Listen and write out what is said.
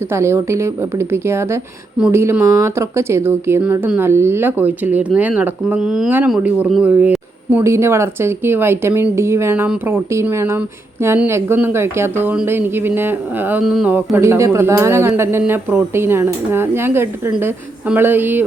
തലയോട്ടിൽ പിടിപ്പിക്കാതെ മുടിയിൽ മാത്രമൊക്കെ ചെയ്ത് നോക്കി. എന്നിട്ട് നല്ല കൊഴിച്ചിലായിരുന്നേ. നടക്കുമ്പോൾ ഇങ്ങനെ മുടി ഊർന്നു വീഴുക. മുടീന്റെ വളർച്ചയ്ക്ക് വൈറ്റമിൻ ഡി വേണം, പ്രോട്ടീൻ വേണം. ഞാൻ എഗ്ഗൊന്നും കഴിക്കാത്തത് കൊണ്ട് എനിക്ക് പിന്നെ അതൊന്നും നോക്കണ്ട. മുടീന്റെ പ്രധാന കണ്ടന്റ് തന്നെ പ്രോട്ടീനാണ്. ഞാൻ കേട്ടിട്ടുണ്ട് നമ്മൾ ഈ